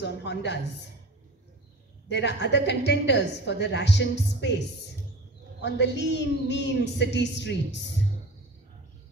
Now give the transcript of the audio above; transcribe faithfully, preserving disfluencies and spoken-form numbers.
On Hondas. There are other contenders for the rationed space on the lean, mean city streets.